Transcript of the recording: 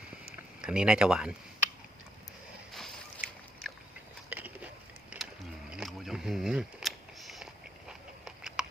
อันนี้น่าจะหวาน คุณผู้ชม อื้อหือ